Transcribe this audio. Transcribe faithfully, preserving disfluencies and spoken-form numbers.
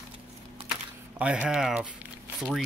I have three.